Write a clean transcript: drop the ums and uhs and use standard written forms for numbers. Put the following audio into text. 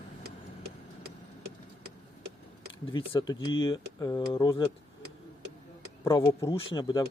Дивіться, тоді розгляд правопорушення буде.